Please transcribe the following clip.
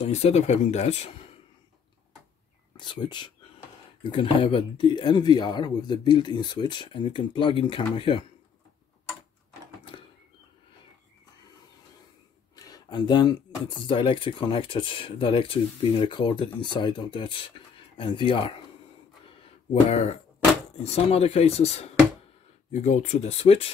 So instead of having that switch, you can have a NVR with the built-in switch, and you can plug in camera here. And then it is directly connected, directly being recorded inside of that NVR. Where in some other cases you go through the switch.